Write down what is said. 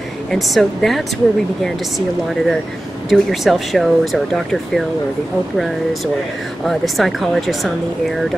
And so that's where we began to see a lot of the do-it-yourself shows, or Dr. Phil, or the Oprahs, or the psychologists on the air.